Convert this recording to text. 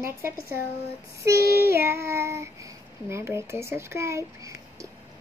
Next episode. See ya! Remember to subscribe.